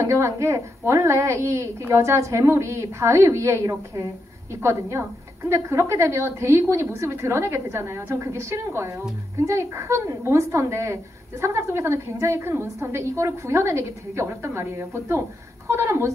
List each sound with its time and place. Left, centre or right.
0.0 s a woman's voice: right